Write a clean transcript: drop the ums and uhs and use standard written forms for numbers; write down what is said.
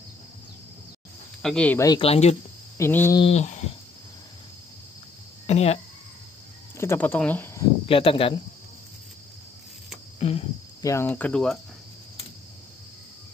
Oke, baik, lanjut. Ini ya, kita potong nih, kelihatan kan? Yang kedua.